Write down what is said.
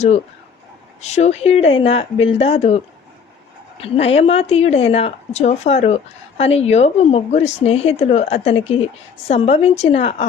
షూహీయుడైన బిల్దదు, నయమాతీయుడైన జోఫారు అని యోబు ముగ్గురు స్నేహితులు అతనికి సంభవించిన.